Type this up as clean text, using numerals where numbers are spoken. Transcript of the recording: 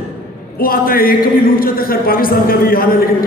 वो आता है, एक कभी लूट जाता है। खैर पाकिस्तान का भी हाल है, लेकिन।